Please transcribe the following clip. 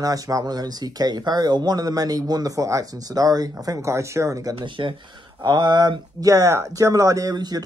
Nice, you might want to go and see Katy Perry or one of the many wonderful acts in Sidari. I think we've got Ed Sheeran again this year. Yeah, general idea is you'd